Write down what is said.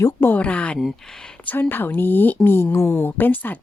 ยุคโบราณ ชนเผ่านี้มีงูเป็นสัตว์